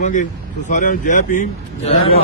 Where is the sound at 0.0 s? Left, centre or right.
Left.